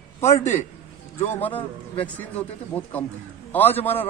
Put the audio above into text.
Per day जो हमारा vaccine होते थे बहुत कम थे। आज हमारा।